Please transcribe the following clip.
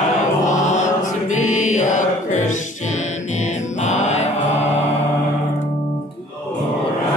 I want to be a Christian in my heart. Lord,